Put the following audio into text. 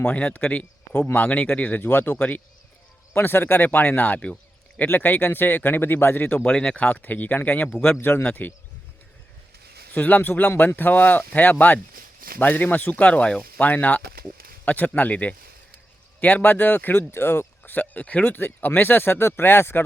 મહેનત કરી, ખૂબ માગણી કરી, રજૂઆતો કરી, પણ સરકારે પાણી ના આપ્યું. એટલે કંઈક અંશે ઘણી બધી બાજરી તો બળીને ખાખ થઈ ગઈ, કારણ કે અહીંયા ભૂગર્ભ જળ નથી. સુજલામ સુફલામ બંધ થયા બાદ બાજરીમાં સુકારો આવ્યો પાણીના અછતના લીધે. ત્યારબાદ ખેડૂત હંમેશા સતત પ્રયાસ કરતો.